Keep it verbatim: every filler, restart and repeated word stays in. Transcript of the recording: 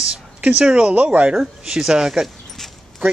Considered a lowrider. She's uh, got great